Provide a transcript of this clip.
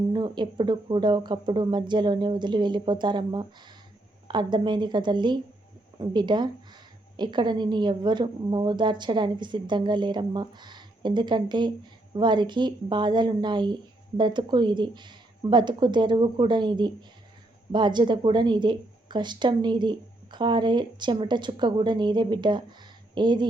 నిన్ను ఎప్పుడు కూడా ఒకప్పుడు మధ్యలోనే వదిలి వెళ్ళిపోతారమ్మా. అర్థమైంది కదల్లి బిడ్డ? ఇక్కడ నిన్ను ఎవ్వరు ఓదార్చడానికి సిద్ధంగా లేరమ్మా. ఎందుకంటే వారికి బాధలున్నాయి. బ్రతుకు ఇది, బతుకు తెరువు కూడా నీది, బాధ్యత కూడా నీదే, కష్టం నీది, కారే చెమట చుక్క కూడా నీదే బిడ్డ. ఏది.